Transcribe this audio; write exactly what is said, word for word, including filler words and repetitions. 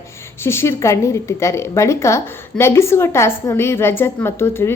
ಶಿಶಿರ್ ಕಣ್ಣೀರಿಟ್ಟಿದ್ದಾರೆ. ಬಳಿಕ ನಗಿಸುವ ಟಾಸ್ಕ್ನಲ್ಲಿ ರಜತ್ ಮತ್ತು ತ್ರಿವಿಕ್ರಮ್.